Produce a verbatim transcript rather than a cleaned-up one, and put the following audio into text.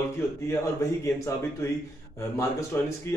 की होती है और वही गेंद साबित हुई मार्कस स्टोइनिस की।